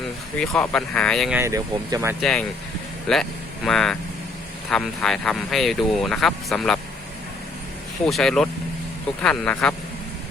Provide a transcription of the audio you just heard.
วิเคราะห์ปัญหายังไง เดี๋ยวผมจะมาแจ้ง และมา ทำถ่ายทำให้ดูนะครับสำหรับ ผู้ใช้รถ ทุกท่านนะครับ